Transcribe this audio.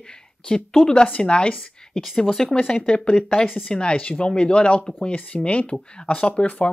Que tudo dá sinais e que se você começar a interpretar esses sinais, tiver um melhor autoconhecimento, a sua performance